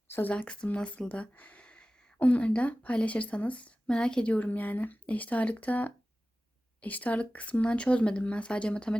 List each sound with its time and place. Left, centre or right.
0.1 s speech: left
0.4 s speech: left
1.6 s a sound: left
2.1 s a woman's voice: left
3.8 s speech: left
4.3 s speech: left